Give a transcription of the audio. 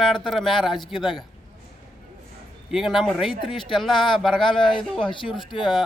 ಆಡ್ತಾರೆ ಮ್ಯಾ ರಾಜಕೀಯದಾಗ. ಈಗ ನಮ್ಮ ರೈತರು ಇಷ್ಟೆಲ್ಲ ಬರಗಾಲ, ಇದು ಹಸಿವೃಷ್ಟಿ.